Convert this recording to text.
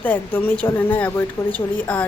তো একদমই চলে না, অ্যাভয়েড করে চলি। আর।